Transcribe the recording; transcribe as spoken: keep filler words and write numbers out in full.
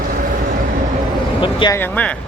เพิ่นแก่หยังมา